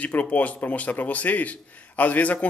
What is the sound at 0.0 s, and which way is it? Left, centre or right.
A man's voice, left.